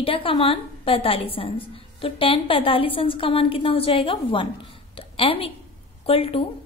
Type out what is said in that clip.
Theta का मान 45 अंश, तो tan 45 अंश का मान कितना हो जाएगा 1। तो m equal to